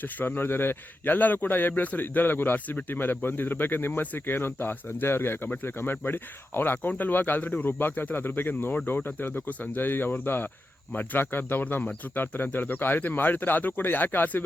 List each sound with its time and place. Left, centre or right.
0.0 s speech: left